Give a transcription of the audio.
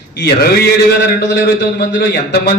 ఈ 27,229 మందిలో ఎంతమంది?